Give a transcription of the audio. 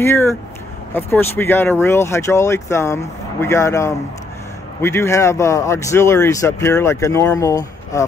Here, of course, we got a real hydraulic thumb. We do have auxiliaries up here, like a normal